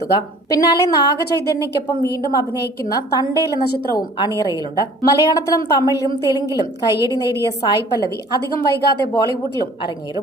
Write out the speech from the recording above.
പിന്നാലെ നാഗചൈതന്യയ്ക്കൊപ്പം വീണ്ടും അഭിനയിക്കുന്ന തണ്ടേൽ എന്ന ചിത്രവും അണിയറയിലുണ്ട്. മലയാളത്തിലും തമിഴിലും തെലുങ്കിലും കയ്യടി നേടിയ സായി പല്ലവി അധികം വൈകാതെ ബോളിവുഡിലും അരങ്ങേറും.